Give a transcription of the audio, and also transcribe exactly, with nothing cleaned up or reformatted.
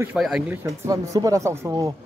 War eigentlich. Und es war super, dass auch so.